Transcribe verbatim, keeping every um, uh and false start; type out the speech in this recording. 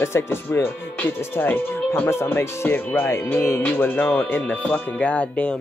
Let's take this real, get this tight. Promise I'll make shit right. Me and you alone in the fucking goddamn.